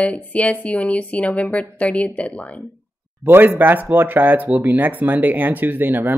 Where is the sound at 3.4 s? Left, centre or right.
Right.